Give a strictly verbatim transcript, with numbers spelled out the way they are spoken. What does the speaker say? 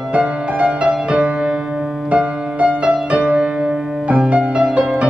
(no speech)